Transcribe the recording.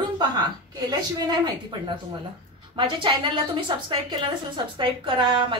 करून पहा, केल्याशिवाय नाही माहिती पडणार तुम्हाला. माझ्या चॅनलला तुम्ही सबस्क्राईब केलं नसेल, सबस्क्राईब करा.